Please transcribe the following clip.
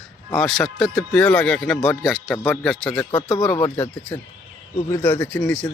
আমার সবচেয়ে প্রিয় লাগে এখানে বট গাছটা। বট গাছটা যে কত বড় বট গাছ দেখছেন, উপরে দেওয়া দেখছেন, নিচে।